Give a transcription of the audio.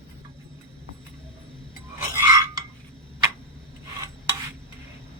(no speech)